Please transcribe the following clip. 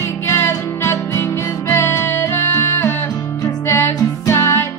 Together, nothing is better. 'Cause there's a side.